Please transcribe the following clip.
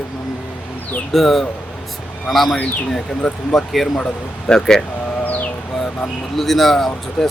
ನಾನು ಒಂದು ದೊಡ್ಡ ಪ್ರಣಾಮ ಹೇಳ್ತೀನಿ, ಯಾಕೆಂದರೆ ತುಂಬ ಕೇರ್ ಮಾಡೋದು. ನಾನು ಮೊದಲು ದಿನ ಅವ್ರ ಜೊತೆ.